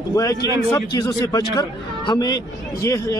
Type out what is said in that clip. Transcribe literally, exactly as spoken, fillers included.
गोया कि इन सब चीज़ों से बचकर हमें ये।